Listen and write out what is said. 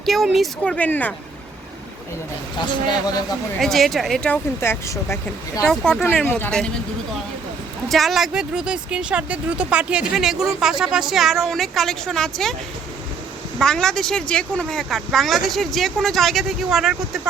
কেউ মিস করবেন না। এই যে দেখেন, 400 টাকা গজের কাপড়। এই যে এটাও কিন্তু 100, দেখেন এটাও কটনের মধ্যে। নেবেন দ্রুত order করবেন। যা লাগবে দ্রুত স্ক্রিনশট দিয়ে দ্রুত পাঠিয়ে দিবেন। এগুলোর পাশাপাশি আরও অনেক কালেকশন আছে। বাংলাদেশের যে কোনো ভাইয়া কাট, বাংলাদেশের যে কোনো জায়গা থেকে অর্ডার করতে।